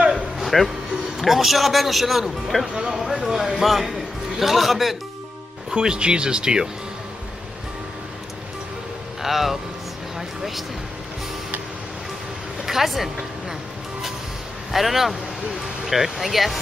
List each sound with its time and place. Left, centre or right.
0.4 s a man's voice: centre
2.7 s a man's voice: centre
5.7 s speech: centre
9.2 s speech: centre
10.1 s a sound: centre
12.6 s a sound: centre
14.7 s a man's voice: centre